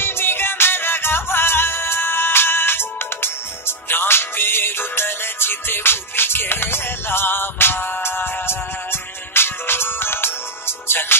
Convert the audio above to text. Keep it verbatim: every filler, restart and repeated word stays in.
నా పేరు తలచితే ఉబికేలావా.